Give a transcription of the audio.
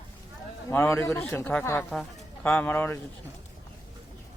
মারামারি করিস কেন? খা খা খা খা, মারামারি করিস না।